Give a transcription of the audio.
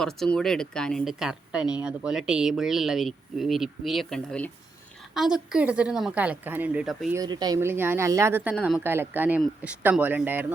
കുറച്ചും കൂടെ എടുക്കാനുണ്ട്. കർട്ടന്, അതുപോലെ ടേബിളിലുള്ള വിരിയൊക്കെ ഉണ്ടാവില്ലേ, അതൊക്കെ എടുത്തിട്ട് നമുക്ക് അലക്കാനുണ്ട് കേട്ടോ. അപ്പോൾ ഈ ഒരു ടൈമിൽ ഞാൻ അല്ലാതെ തന്നെ നമുക്ക് അലക്കാൻ ഇഷ്ടം പോലെ ഉണ്ടായിരുന്നു.